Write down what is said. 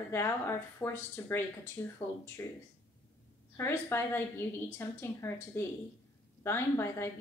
Thou art forced to break a twofold truth. Hers by thy beauty tempting her to thee, thine by thy